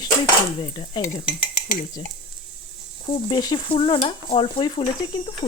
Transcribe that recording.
নিশ্চয়ই ফুলবে এটা। এই দেখুন ফুলেছে, খুব বেশি ফুললো না, অল্পই ফুলেছে কিন্তু।